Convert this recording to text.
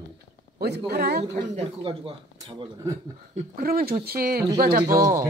어디서 팔아요? 우리 거 가지고 잡아줘. 그러면 좋지. 누가 잡어?